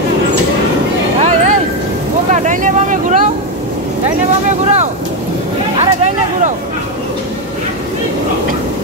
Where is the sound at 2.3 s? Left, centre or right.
Right.